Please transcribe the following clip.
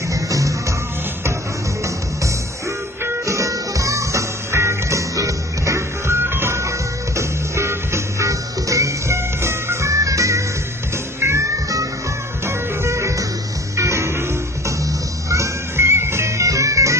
(no speech)